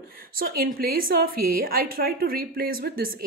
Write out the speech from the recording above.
So in place of A, I try to replace with this